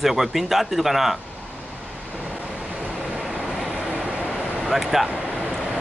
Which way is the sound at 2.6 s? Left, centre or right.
Right.